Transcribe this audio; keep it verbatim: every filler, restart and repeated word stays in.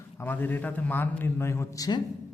আমাদের এটাতে মান নির্ণয় হচ্ছে।